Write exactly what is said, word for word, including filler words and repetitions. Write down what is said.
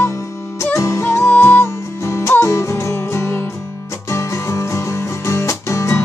You call on me.